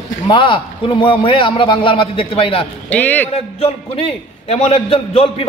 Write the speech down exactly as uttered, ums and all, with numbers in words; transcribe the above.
মা, কোনো মেয়ে আমরা বাংলার মাটি দেখতে পাই না। ঠিক। এমন একজন খুনি, এমন একজন জল।